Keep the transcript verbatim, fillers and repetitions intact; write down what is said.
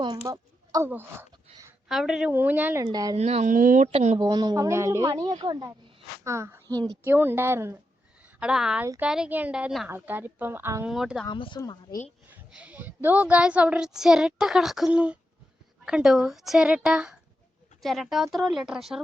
പോകുമ്പം അല്ലോ അവിടെ ഒരു ഊഞ്ഞാലുണ്ടായിരുന്നു. അങ്ങോട്ടങ്ങ് പോകുന്ന ഊഞ്ഞാൽ. മണിയൊക്കെ ഉണ്ടായിരുന്നു. ആ, എന്തൊക്കെയോ ഉണ്ടായിരുന്നു അവിടെ. ആൾക്കാരൊക്കെ ഉണ്ടായിരുന്നു. ആൾക്കാരിപ്പം അങ്ങോട്ട് താമസം മാറി. ദോ ഗായ്സ്, അവിടെ ഒരു ചിരട്ട കിടക്കുന്നു, കണ്ടോ ചിരട്ട? ചിരട്ട മാത്രമല്ല, ട്രഷർ.